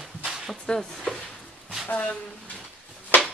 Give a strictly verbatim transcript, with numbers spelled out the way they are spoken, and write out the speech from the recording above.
What's this? Um.